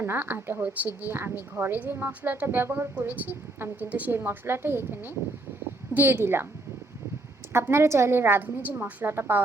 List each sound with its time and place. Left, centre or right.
0.0 s speech: right
7.5 s speech: right